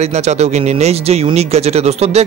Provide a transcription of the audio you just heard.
खरीदना चाहते हो कि नहीं, नेक्स्ट जो यूनिक गैजेट है दोस्तों देख।